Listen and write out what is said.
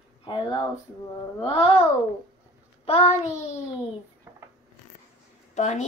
Hello, slow bunnies. Bunny.